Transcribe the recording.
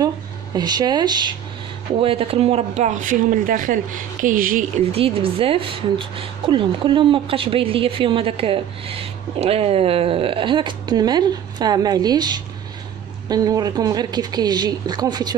هشاش، وداك المربى فيهم لداخل كيجي لذيذ بزاف. كلهم ما بقاش باين ليا فيهم هذاك التنمر، فمعليش نوريكم غير كيف كيجي ال confiture.